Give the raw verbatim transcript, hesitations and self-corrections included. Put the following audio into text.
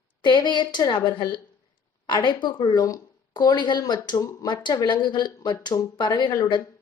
தேவையற்ற நபர்கள் அடைப்புக் கொள்ளும் கோழிகள் மற்றும் மற்ற விலங்குகள் மற்றும் பறவைகளுடன்.